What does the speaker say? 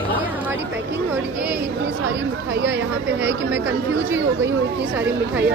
ये हमारी पैकिंग और ये इतनी सारी मिठाइयाँ यहाँ पे है कि मैं कंफ्यूज ही हो गई हूँ इतनी सारी मिठाइयाँ।